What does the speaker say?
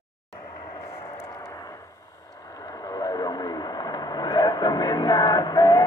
Light on me. Let the midnight.